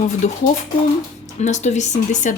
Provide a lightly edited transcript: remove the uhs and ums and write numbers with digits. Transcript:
В духовку на 180.